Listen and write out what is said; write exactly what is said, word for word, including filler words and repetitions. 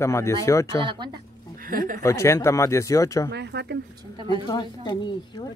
Más dieciocho. Haga la cuenta. ochenta más dieciocho. Entonces tenía dieciocho.